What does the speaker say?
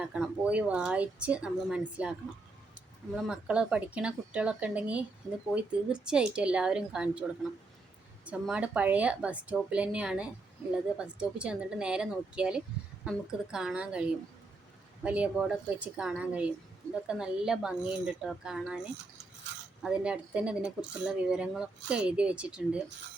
പോയി വായിച്ച് നമ്മൾ മനസ്സിലാക്കണം. നമ്മളെ മക്കൾ പഠിക്കണ കുട്ടികളൊക്കെ ഉണ്ടെങ്കിൽ ഇത് പോയി തീർച്ചയായിട്ടും എല്ലാവരും കാണിച്ചു കൊടുക്കണം. ചെമ്മാട് പഴയ ബസ് സ്റ്റോപ്പിൽ തന്നെയാണ് ഉള്ളത്. ബസ് സ്റ്റോപ്പിൽ ചെന്നിട്ട് നേരെ നോക്കിയാൽ നമുക്കിത് കാണാൻ കഴിയും. വലിയ ബോർഡൊക്കെ വെച്ച് കാണാൻ കഴിയും. ഇതൊക്കെ നല്ല ഭംഗിയുണ്ട് കേട്ടോ കാണാൻ. അതിന്റെ അടുത്ത് തന്നെ ഇതിനെക്കുറിച്ചുള്ള വിവരങ്ങളൊക്കെ എഴുതി വെച്ചിട്ടുണ്ട്.